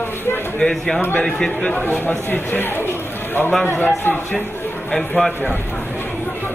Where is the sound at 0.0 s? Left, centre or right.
Left.